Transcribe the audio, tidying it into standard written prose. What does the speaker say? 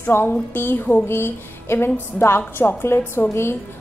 Strong T होगी, even dark chocolates होगी।